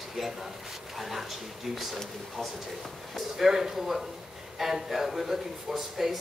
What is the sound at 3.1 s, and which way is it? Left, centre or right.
Speech, centre.